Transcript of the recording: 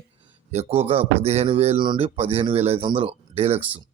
ఎక్కువగా 15,000 నుండి 15,500 డీలక్స్.